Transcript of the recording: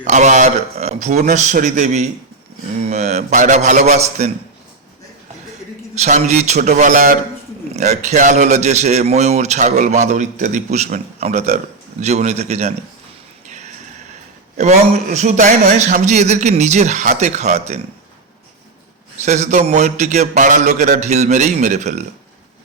আবার ভুবনেশ্বরী দেবী পায়রা ভালোবাসতেন। স্বামীজি ছোটবেলার খেয়াল হলো যে সে ময়ূর, ছাগল, বাঁদর ইত্যাদি পুষবেন, আমরা তার জীবনী থেকে জানি। এবং শুধু তাই নয়, স্বামীজি এদেরকে নিজের হাতে খাওয়াতেন। শেষে তো ময়ূরটিকে পাড়ার লোকেরা ঢিল মেরেই মেরে ফেলল।